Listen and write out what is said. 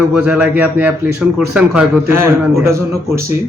উপজেলায় কি আপনি অ্যাপ্লিকেশন করছেন ক্ষয়ক্ষতির পরিমাণ? ওটার জন্য করছি।